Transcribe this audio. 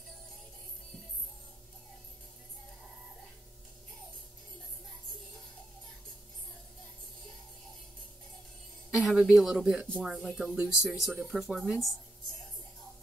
And have it be a little bit more of like a looser sort of performance.